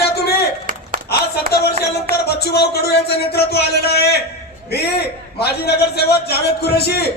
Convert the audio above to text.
तुम्ही आज 70 वर्षानंतर बच्चूभाऊ कडू यांचं नेतृत्व आलेलं आहे. मी माजी नगरसेवक जावेद कुरेशी.